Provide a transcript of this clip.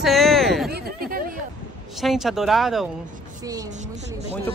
Você. Gente, adoraram? Sim, muito lindo. Muito.